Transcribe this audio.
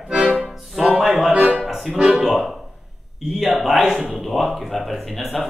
Sol maior, acima do Dó. E abaixo do Dó, que vai aparecer nessa